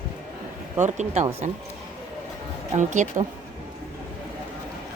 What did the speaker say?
14,000. Ang cute oh.